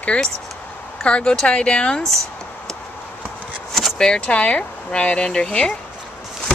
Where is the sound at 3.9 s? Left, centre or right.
Centre.